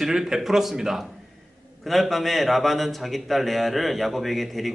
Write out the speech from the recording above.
베풀었습니다. 그날 밤에 라반은 자기 딸 레아를 야곱에게 데리고.